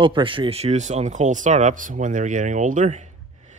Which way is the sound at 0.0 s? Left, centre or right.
Right.